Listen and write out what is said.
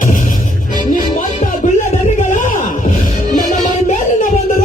ನಿಮ್ಮಂತ ಗುಳ್ಳೆ ದನಿಗಳ ನನ್ನ ಮೈ ಮೇಲಿನ ಒಂದು.